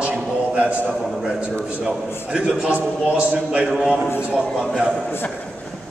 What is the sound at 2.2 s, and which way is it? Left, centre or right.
A man's voice, right.